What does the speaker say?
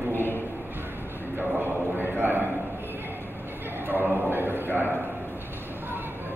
Ikawa hauonekani, ikawa nuru haipatikani.